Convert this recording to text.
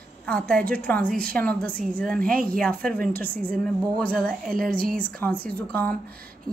आता है, जो transition of the season है या फिर विंटर सीज़न में बहुत ज़्यादा एलर्जीज़, खांसी, ज़ुकाम।